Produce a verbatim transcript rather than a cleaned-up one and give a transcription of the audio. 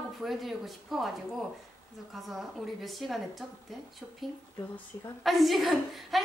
보여드리고 싶어가지고 그래서 가서 우리 몇 시간 했죠 그때? 쇼핑? 여섯 시간? 한 시간, 한